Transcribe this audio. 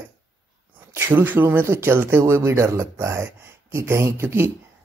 शुरू शुरू में तो चलते हुए भी डर लगता है कि कहीं, क्योंकि।